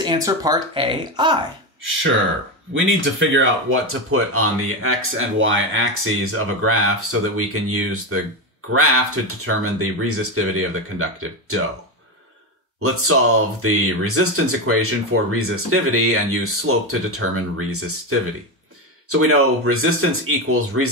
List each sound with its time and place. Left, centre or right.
0.0 s speech: centre
2.7 s speech: right
12.8 s speech: right
19.0 s speech: right